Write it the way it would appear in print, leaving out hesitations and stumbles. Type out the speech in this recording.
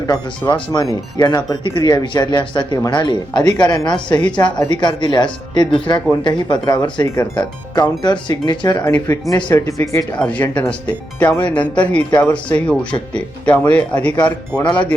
Doctor Suhas Mane यांना प्रतिक्रिया विचारली असता ते म्हणाले, अधिकाऱ्यांना सहीचा अधिकार दिल्यास ते दुसऱ्या कोणत्याही पत्रावर सही करतात. काउंटर सिग्नेचर आणि fitness certificate urgent नसते, त्यामुळे नंतरही त्यावर सही होऊ शकते. त्यामुळे अधिकार कोणाला दिला?